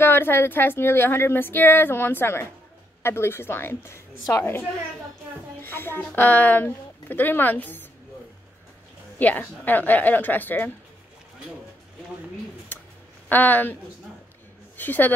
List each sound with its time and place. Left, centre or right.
0.0 s speech: left
9.2 s speech: left
13.3 s speech: left
14.8 s speech: left